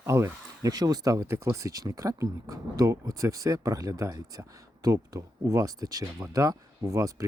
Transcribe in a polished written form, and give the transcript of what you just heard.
Але якщо ви ставите класичний крапельник, то оце все проглядається. Тобто у вас тече вода, у вас при